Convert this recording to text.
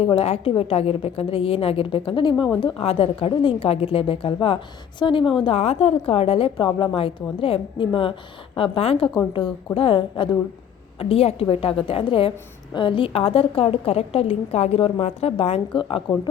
Activate ಆಗಿರಬೇಕಂದ್ರೆ ಏನಾಗಿರಬೇಕಂದ್ರೆ ನಿಮ್ಮ ಒಂದು Aadhaar card link ಆಗಿರಲೇಬೇಕಲ್ವಾ? So ನಿಮ್ಮ ಒಂದು ಆಧಾರ್ ಕಾರ್ಡಲ್ಲೇ ಪ್ರಾಬ್ಲಮ್ ಆಯಿತು ಅಂದರೆ ನಿಮ್ಮ ಬ್ಯಾಂಕ್ ಅಕೌಂಟು ಕೂಡ ಅದು ಡಿಆಕ್ಟಿವೇಟ್ ಆಗುತ್ತೆ. ಅಂದರೆ ಅಲ್ಲಿ ಆಧಾರ್ ಕಾರ್ಡ್ ಕರೆಕ್ಟಾಗಿ ಲಿಂಕ್ ಆಗಿರೋರು ಮಾತ್ರ ಬ್ಯಾಂಕ್ ಅಕೌಂಟು.